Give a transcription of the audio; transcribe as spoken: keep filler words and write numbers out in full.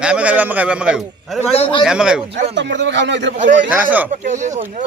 ଆମେ ଖାଇବୁ, ଆମେ ଖାଇବୁ, ଆମେ ଖାଇବୁ, ଆମେ ଖାଇବୁ। ଆସ।